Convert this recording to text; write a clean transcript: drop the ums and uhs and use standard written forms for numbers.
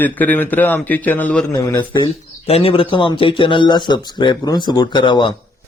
शेतकरी मित्र आमच्या चॅनलवर नवीन असतील त्यांनी प्रथम आमच्या चॅनलला सबस्क्राईब करून सपोर्ट करावा.